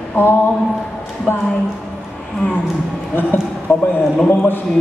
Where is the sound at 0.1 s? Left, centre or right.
Left.